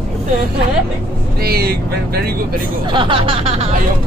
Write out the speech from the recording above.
Hey, very, very good, very good. 哎呦。